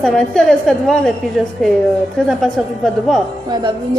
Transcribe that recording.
Ça m'intéresserait de voir et puis je serais très impatiente une fois de voir. Ouais, bah venez.